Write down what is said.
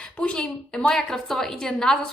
Później moja krawcowa idzie na